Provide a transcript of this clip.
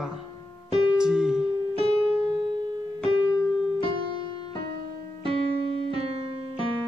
D.